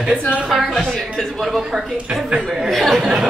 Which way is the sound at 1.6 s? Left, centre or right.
Centre.